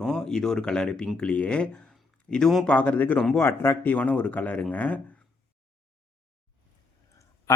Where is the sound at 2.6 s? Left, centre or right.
Left.